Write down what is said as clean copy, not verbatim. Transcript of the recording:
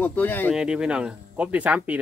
ฮวกตัวใหญ่ ตัวใหญ่ดีพี่น้อง กบได้ 3 ปี